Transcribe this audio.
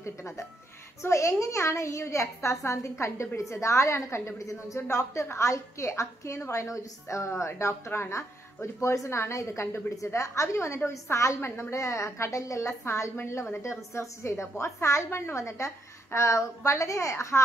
കിട്ടുന്നത്. സോ എങ്ങനെയാണ് ഈ ഒരു അസ്റ്റാക്സാന്തിൻ കണ്ടുപിടിച്ചത്, ആരാണ് കണ്ടുപിടിച്ചതെന്ന് വെച്ചാൽ ഡോക്ടർ അക്കെ എന്ന് പറയുന്ന ഒരു ഡോക്ടറാണ്, ഒരു പേഴ്സൺ ആണ് ഇത് കണ്ടുപിടിച്ചത്. അവർ വന്നിട്ട് ഒരു സാൽമൺ, നമ്മുടെ കടലിലുള്ള സാൽമണിൽ വന്നിട്ട് റിസർച്ച് ചെയ്തപ്പോൾ ആ സാൽമണിന് വന്നിട്ട് വളരെ